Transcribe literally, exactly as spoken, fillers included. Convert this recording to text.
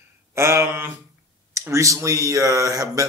Um, recently uh, have met